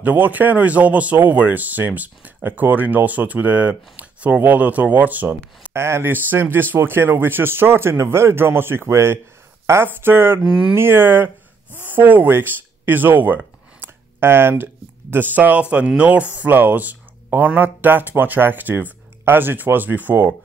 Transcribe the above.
The volcano is almost over, it seems, according also to the Thorvaldur Thorvardarson. And it seems this volcano, which started in a very dramatic way, after near 4 weeks is over. And the south and north flows are not that much active as it was before.